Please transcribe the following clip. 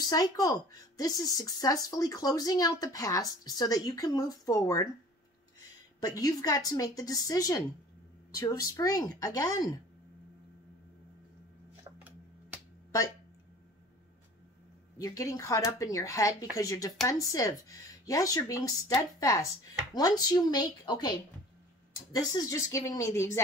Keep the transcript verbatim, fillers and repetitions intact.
Cycle. This is successfully closing out the past so that you can move forward, but you've got to make the decision. Two of Spring again. But you're getting caught up in your head because you're defensive. Yes, you're being steadfast. Once you make, okay, this is just giving me the exact